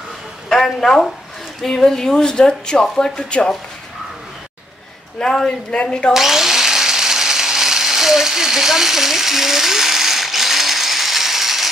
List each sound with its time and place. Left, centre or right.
0.5 s speech: centre
5.2 s speech: centre
6.1 s a sound: centre